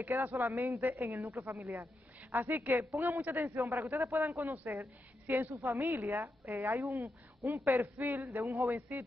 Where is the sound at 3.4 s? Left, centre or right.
Right.